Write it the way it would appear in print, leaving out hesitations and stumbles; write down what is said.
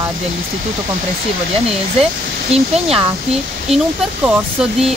Dell'Istituto Comprensivo Dianese, impegnati in un percorso di